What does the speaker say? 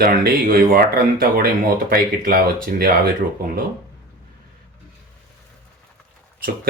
అండి. ఇగో ఈ వాటర్ అంతా కూడా ఈ మూత పైకి ఇట్లా వచ్చింది ఆవిరి రూపంలో. చుక్క.